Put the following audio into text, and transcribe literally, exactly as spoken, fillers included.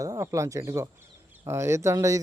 కదా, ప్లాన్ చేయండి. ఇగో ఏ తండ ఇది?